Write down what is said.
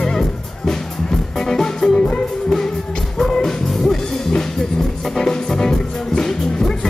What you work, work, work. Words in papers, words in books, words I'm taking, words.